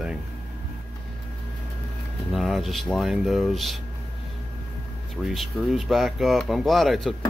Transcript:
And I just line those three screws back up. I'm glad I took the